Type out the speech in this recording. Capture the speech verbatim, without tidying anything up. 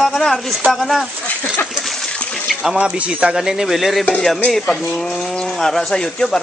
Ka na, artista ka na. Ang mga bisita gani ni Willie Revillame pag ara sa YouTube.